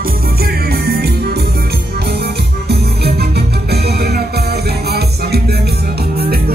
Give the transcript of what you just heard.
Sí. Te encontré una tarde al salir de misa.